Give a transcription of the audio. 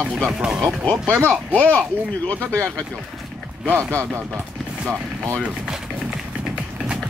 Удар правый. Оп, оп, поймал. О, умник, вот это я хотел. Да, молодец.